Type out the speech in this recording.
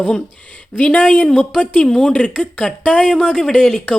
வினாயன் 33க்கு கட்டாயமாக விடையளிக்கவும்.